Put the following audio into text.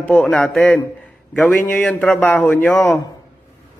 Po natin. Gawin nyo yung trabaho nyo.